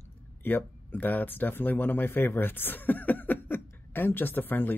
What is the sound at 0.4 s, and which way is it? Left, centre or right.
Speech, left.